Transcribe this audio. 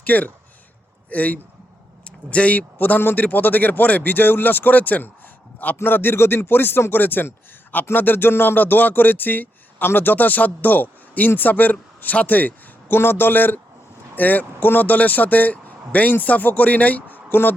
আজকের এই যেই প্রধানমন্ত্রী পদত্যাগের পরে বিজয় উল্লাস করেছেন, আপনারা দীর্ঘদিন পরিশ্রম করেছেন, আপনাদের জন্য আমরা দোয়া করেছি। আমরা যথাসাধ্য ইনসাফের সাথে কোনো দলের সাথে বেইনসাফও করি নাই, কোনো।